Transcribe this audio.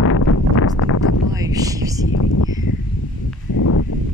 Просто утопающий в зелени.